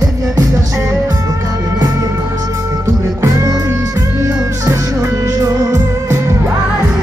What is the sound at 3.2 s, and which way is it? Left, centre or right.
Music, right.